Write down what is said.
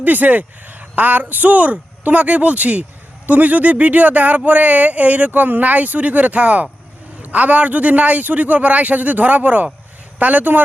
দিছে। আর চোর, তোমাকেই বলছি, তুমি যদি ভিডিও দেখার পরে এইরকম নাই চুরি করে থাও, আবার যদি নাই চুরি করবার আইসা যদি ধরা পড়ো, তাহলে তোমার।